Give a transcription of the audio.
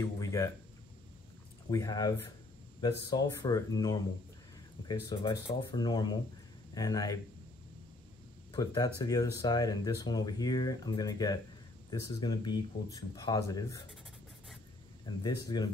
What we get. We have, let's solve for normal. Okay, so if I solve for normal and I put that to the other side and this one over here, I'm gonna get, this is gonna be equal to positive, and this is gonna